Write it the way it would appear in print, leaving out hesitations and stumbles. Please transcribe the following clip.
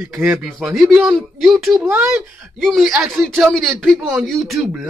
He can't be fun. He be on YouTube lying? You mean actually tell me that people on YouTube